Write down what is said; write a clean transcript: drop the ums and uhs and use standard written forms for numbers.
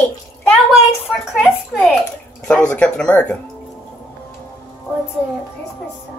That way it's for Christmas. I thought it was a Captain America. What's a Christmas?